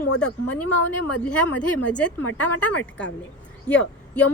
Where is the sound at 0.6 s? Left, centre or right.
Left.